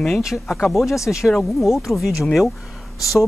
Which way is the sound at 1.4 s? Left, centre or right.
Centre.